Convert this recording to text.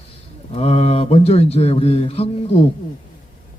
먼저 이제 우리 한국